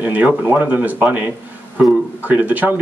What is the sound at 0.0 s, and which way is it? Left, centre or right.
Speech, right.